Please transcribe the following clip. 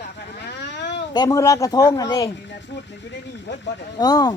แต่มื้อลอยกระทงนั่นเด้ นี่นะ ชุดนี่อยู่ในนี่เบิดบ่เด้ เออ